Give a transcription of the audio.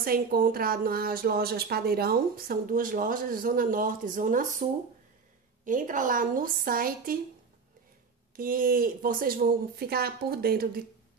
Você encontra nas lojas Padeirão, são duas lojas, Zona Norte e Zona Sul. Entra lá no site que vocês vão ficar por dentro de